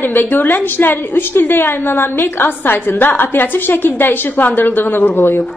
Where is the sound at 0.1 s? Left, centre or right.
Left.